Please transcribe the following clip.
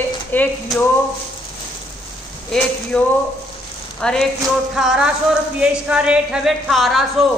एक यो, एक यो और एक यो, 1800 रुपये इसका रेट है बे, 1800।